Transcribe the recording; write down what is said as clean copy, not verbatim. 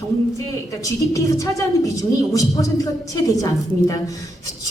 경제, 그러니까 GDP에서 차지하는 비중이 50%가 채 되지 않습니다.